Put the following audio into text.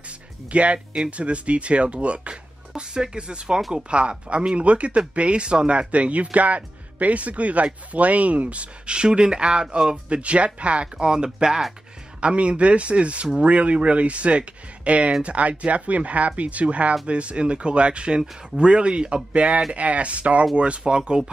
Get into this detailed look. How sick is this Funko Pop? I mean, look at the base on that thing. You've got basically like flames shooting out of the jetpack on the back. I mean, this is really, really sick, and I definitely am happy to have this in the collection. Really a badass Star Wars Funko Pop.